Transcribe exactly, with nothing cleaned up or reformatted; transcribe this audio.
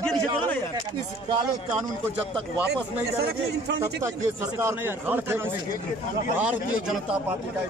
इस काले कानून को जब तक वापस नहीं करेगी तब तक ये सरकार को उखाड़ फेंकने के भारतीय जनता पार्टी का।